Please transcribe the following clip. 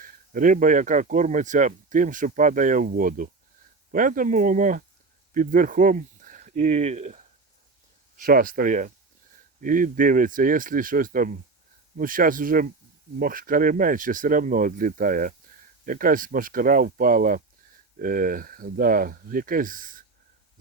Риба, яка кормиться тим, що падає в воду. Поэтому воно під верхом і шастає. І дивиться, якщо щось там, ну, зараз вже мошкари менше, все одно відлітає. Якась мошкара впала, да, якесь.